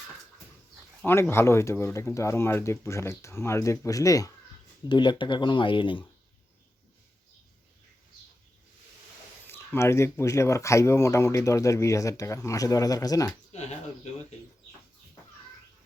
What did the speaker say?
অনেক ভালো হইতো গরুটা, কিন্তু আরও মাস দুয়েক পোষা লাগতো। মাস দুয়েক পুষলে 2 লাখ টাকার কোনো মাইরে নেই। মাস দুয়েক পুষলে আবার খাইবেও মোটামুটি 10 10 20 হাজার টাকা, মাসে 10,000 খাচ্ছে না। হ্যাঁ, ওইরকমই খাই।